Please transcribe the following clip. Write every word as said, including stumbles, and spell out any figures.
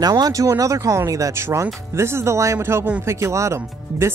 Now on to another colony that shrunk. This is the Liometopum apiculatum. This